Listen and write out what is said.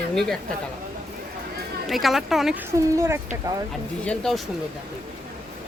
Unique একটা colour. এই কালারটা অনেক সুন্দর একটা কালার। আর ডিজাইনটাও সুন্দর দেখেন।